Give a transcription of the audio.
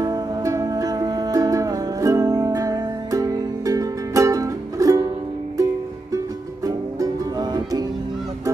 Kung aking mata.